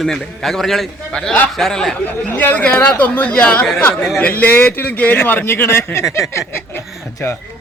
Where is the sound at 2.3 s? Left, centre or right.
Left.